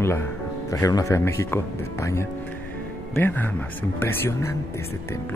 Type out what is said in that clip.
Trajeron la fe a México, de España. Vean nada más, impresionante este templo.